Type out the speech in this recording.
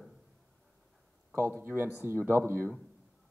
Called UMCUW.